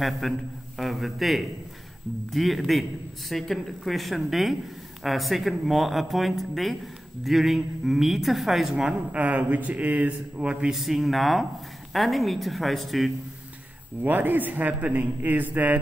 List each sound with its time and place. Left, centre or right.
0.2 s a man's voice: centre
9.2 s a man's voice: right
10.8 s speech: centre
14.0 s a man's voice: right